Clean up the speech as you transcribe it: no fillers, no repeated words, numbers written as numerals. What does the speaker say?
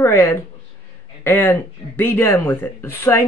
Red and be done with it. The same